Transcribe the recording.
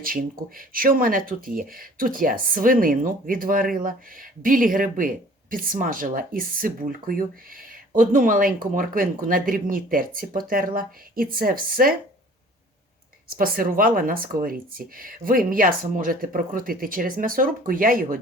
Начинку. Що в мене тут є? Тут я свинину відварила, білі гриби підсмажила із цибулькою, одну маленьку морквинку на дрібній терці потерла, і це все спасирувала на сковорідці. Ви м'ясо можете прокрутити через м'ясорубку, я його